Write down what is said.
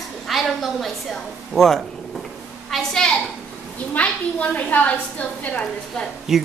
I don't know myself. What? I said, you might be wondering how I still fit on this, but... You.